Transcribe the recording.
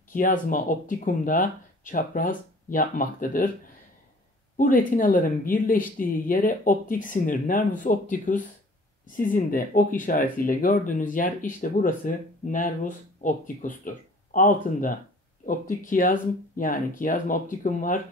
Chiasma opticum'da çapraz yapmaktadır. Bu retinaların birleştiği yere optik sinir, nervus opticus, sizin de ok işaretiyle gördüğünüz yer işte burası nervus opticus'tur. Altında optik kiyazm yani chiasma opticum var.